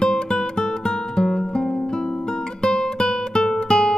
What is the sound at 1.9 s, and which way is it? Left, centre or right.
Guitar, centre.